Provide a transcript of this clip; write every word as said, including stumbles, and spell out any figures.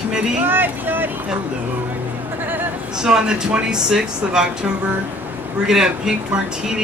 Committee. Hello. So on the twenty-sixth of October, we're gonna have Pink Martini.